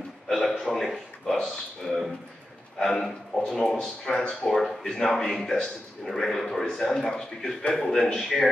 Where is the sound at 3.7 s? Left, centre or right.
Centre.